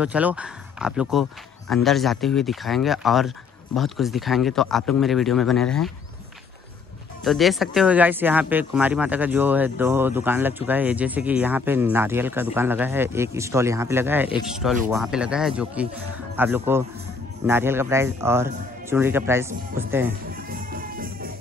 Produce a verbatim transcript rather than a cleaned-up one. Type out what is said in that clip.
तो चलो आप लोग को अंदर जाते हुए दिखाएंगे और बहुत कुछ दिखाएंगे, तो आप लोग मेरे वीडियो में बने रहें। तो देख सकते हो गाइस यहाँ पे कुमारी माता का जो है दो दुकान लग चुका है। जैसे कि यहाँ पे नारियल का दुकान लगा है, एक स्टॉल यहाँ पे लगा है, एक स्टॉल वहाँ पे लगा है, जो कि आप लोग को नारियल का प्राइस और चुनरी का प्राइस पूछते हैं।